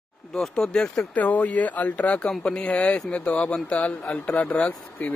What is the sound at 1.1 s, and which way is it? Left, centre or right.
Speech, left.